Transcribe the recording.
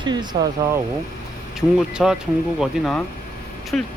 7445. 중고차 전국 어디나.